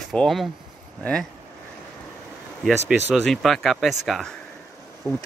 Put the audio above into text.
Formam, né? E as pessoas vêm para cá pescar. Como